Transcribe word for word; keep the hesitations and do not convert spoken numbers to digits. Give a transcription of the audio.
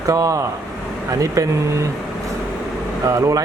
ก็อันนี้เป็น low light.